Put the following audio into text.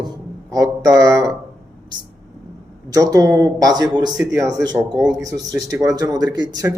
হত্যা, যত বাজে পরিস্থিতি আছে সকল কিছু সৃষ্টি করার জন্য ওদেরকে ইচ্ছাকৃত।